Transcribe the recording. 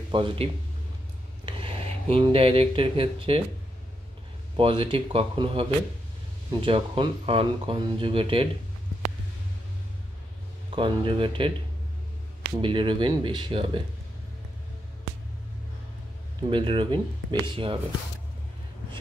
Positive. ইনডাইরেক্টের ক্ষেত্রে positive কখন হবে? যখন আনকনজুগেটেড বিলিরুবিন বেশি হবে, বিলিরুবিন বেশি হবে।